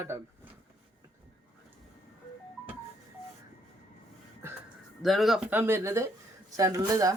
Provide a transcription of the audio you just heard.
ഇതാണ് കഫ്താൻ വരുന്നത്. സെൻട്രലിൽ ഇതാ.